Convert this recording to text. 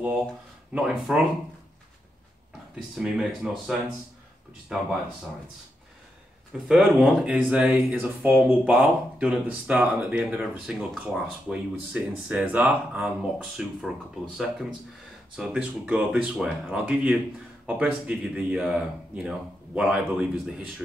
Floor, not in front. This to me makes no sense, but just down by the sides. The third one is a formal bow done at the start and at the end of every single class, where you would sit in seiza and mock suit for a couple of seconds. So this would go this way, and I'll basically give you the you know, what I believe is the history.